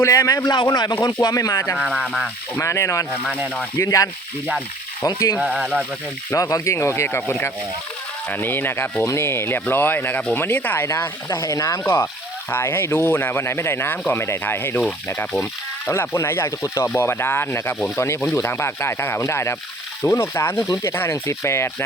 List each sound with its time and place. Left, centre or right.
0.0 s speech: left
0.4 s speech: left
1.0 s speech: left
2.6 s speech: left
5.4 s speech: centre
6.3 s speech: left
11.3 s speech: left
11.8 s speech: left
15.9 s speech: left